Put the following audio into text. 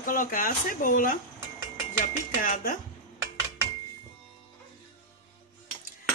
Colocar a cebola já picada.